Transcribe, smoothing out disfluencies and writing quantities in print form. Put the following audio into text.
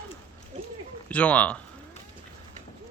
유정아.